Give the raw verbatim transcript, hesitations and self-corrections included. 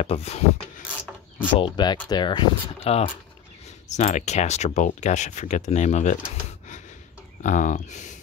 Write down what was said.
Of bolt back there. Uh, it's not a caster bolt. Gosh, I forget the name of it. Uh,